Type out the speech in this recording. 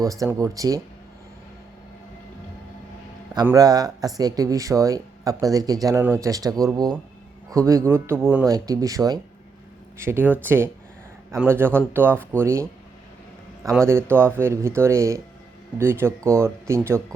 অবস্থান করছি। আমরা আজকে একটি বিষয় আপনাদেরকে জানানোর চেষ্টা করব, খুবই গুরুত্বপূর্ণ একটি বিষয়। সেটি হচ্ছে, আমরা যখন তোয়াফ করি, আমাদের তোয়াফের ভিতরে 2 চক্কর, 3 চক্কর।